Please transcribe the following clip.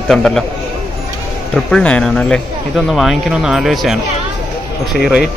ഉണ്ടല്ലോ, 999 ആണല്ലേ. ഇതൊന്ന് വാങ്ങിക്കണമെന്ന് ആലോചിച്ചാണ്, പക്ഷേ ഈ റേറ്റ്.